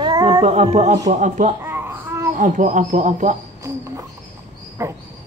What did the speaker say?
Apa apa apa apa. Apa apa apa.